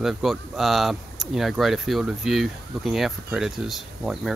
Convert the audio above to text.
They've got you know, greater field of view looking out for predators like